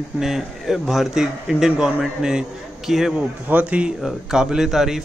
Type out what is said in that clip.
ने, भारतीय Indian government ने की है, वो बहुत ही काबिल तारीफ़।